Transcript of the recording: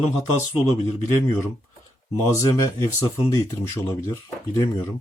Hatasız olabilir, bilemiyorum. Malzeme evsafını da yitirmiş olabilir, bilemiyorum.